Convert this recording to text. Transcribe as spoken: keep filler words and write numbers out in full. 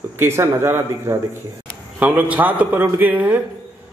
तो कैसा नज़ारा दिख रहा है देखिए। हम लोग छत पर उठ गए हैं।